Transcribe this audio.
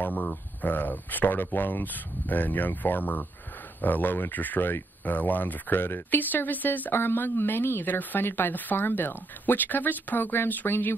Farmer startup loans and young farmer low interest rate lines of credit. These services are among many that are funded by the Farm Bill, which covers programs ranging